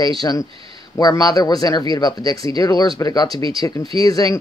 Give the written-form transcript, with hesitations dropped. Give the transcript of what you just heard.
Station where Mother was interviewed about the Dixie Doodlers, but it got to be too confusing.